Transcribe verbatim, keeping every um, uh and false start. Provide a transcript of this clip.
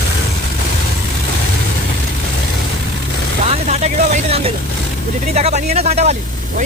जहाँ से सांटा गिरा वहीं से जान दे, तो जितनी जगह बनी है ना सांटा वाली वहीं।